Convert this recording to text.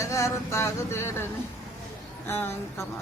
గారు తాగుతేడని ఇంకా.